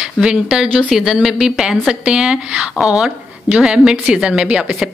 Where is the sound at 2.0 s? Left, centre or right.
Right.